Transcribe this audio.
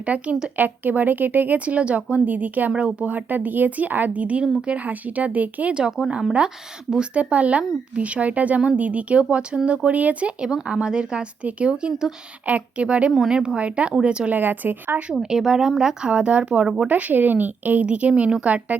এটা কিন্তু এক্কেবারে কেটে গেছিলো যখন দিদিকে আমরা উপহারটা দিয়েছি, আর দিদির মুখের হাসিটা দেখে যখন আমরা বুঝতে পারলাম বিষয়টা যেমন দিদিকেও পছন্দ করিয়েছে এবং আমাদের কাছ থেকেও কিন্তু এক্কেবারে মনের ভয়টা উড়ে চলে গেছে। আসুন এবার আমরা খাওয়া দাওয়ার পর্বটা সেরে নিই। এই দিকে মেনু কার্ডটা।